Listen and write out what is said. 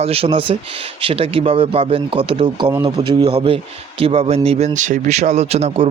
Suggestion আছে, সেটা কিভাবে পাবেন, কতটুকু কমন উপযোগী হবে, কিভাবে নেবেন সেই বিষয়ে আলোচনা করব।